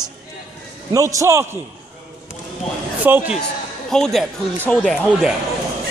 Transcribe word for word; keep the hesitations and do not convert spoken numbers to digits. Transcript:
No talking. Focus. Hold that, please. Hold that. Hold that.